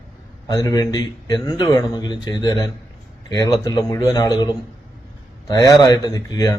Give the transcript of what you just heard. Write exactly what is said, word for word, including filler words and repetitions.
അതിനുവേണ്ടി എന്ത് വേണമെങ്കിലും ചെയ്തു തരാൻ കേരളത്തിലുള്ള മുഴുവൻ ആളുകളും തയ്യാറായിട്ട് നിൽക്കുകയാണ്.